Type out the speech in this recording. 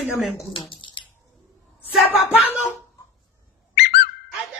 Nya manku no. Sɛ papa no ɛne.